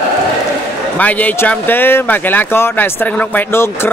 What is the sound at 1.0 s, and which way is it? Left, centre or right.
Speech, left.